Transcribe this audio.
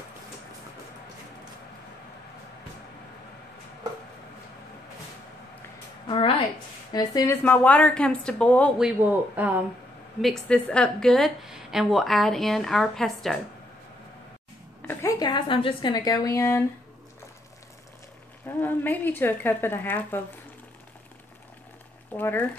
All right, and as soon as my water comes to boil, we will mix this up good and we'll add in our pesto. Okay guys, I'm just going to go in maybe to a cup and a half of water.